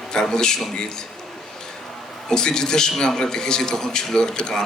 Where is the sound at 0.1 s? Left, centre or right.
Centre.